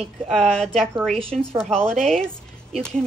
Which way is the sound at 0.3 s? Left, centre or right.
Centre.